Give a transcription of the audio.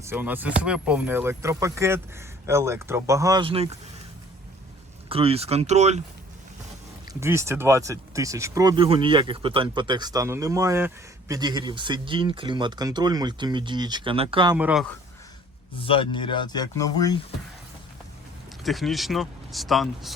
Це у нас СВ, повний електропакет, електробагажник, круїз-контроль, 220 тисяч пробігу, ніяких питань по техстану немає. Підігрів сидінь, клімат-контроль, мультимедієчка на камерах. Задній ряд як новий. Технічно стан.